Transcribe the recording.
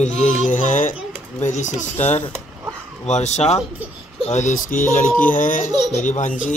ये है मेरी सिस्टर वर्षा और इसकी लड़की है मेरी भांजी।